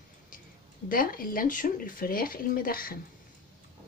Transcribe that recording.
ده اللانشون الفراخ المدخن.